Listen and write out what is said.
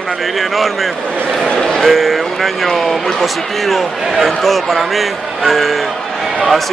Una alegría enorme, un año muy positivo en todo para mí. Así.